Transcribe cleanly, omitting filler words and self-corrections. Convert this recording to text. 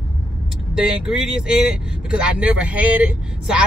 The ingredients in it because I never had it, so I